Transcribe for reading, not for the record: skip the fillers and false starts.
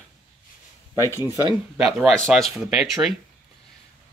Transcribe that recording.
Baking thing, about the right size for the battery.